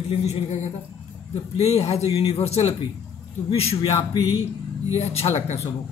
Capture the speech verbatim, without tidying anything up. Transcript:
English में लिखा गया था। The play has a universal appeal, तो विश्वव्यापी ये अच्छा लगता है सबको।